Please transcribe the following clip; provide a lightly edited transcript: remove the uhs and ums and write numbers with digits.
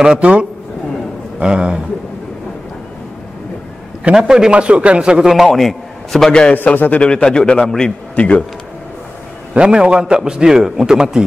Sakaratul. Kenapa dimasukkan sakaratul maut ni sebagai salah satu daripada tajuk dalam RIM 3? Ramai orang tak bersedia untuk mati.